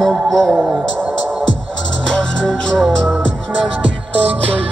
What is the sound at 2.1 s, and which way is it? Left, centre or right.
Music, left.